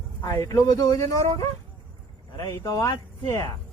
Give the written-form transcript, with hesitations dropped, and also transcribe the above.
આ એટલો બધો વજન વાળો કે? અરે, એ તો વાત છે.